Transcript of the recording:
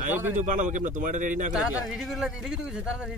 আমি ভিডিও বানাবো কেমন, তোমার রেডি না করে? তাড়াতাড়ি রেডি করে, রেডি তো তাড়াতাড়ি।